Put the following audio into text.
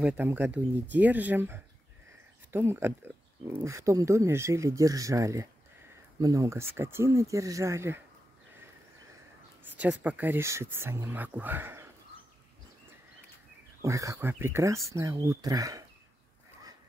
В этом году не держим. В том доме жили, держали. Много скотины держали. Сейчас пока решиться не могу. Ой, какое прекрасное утро.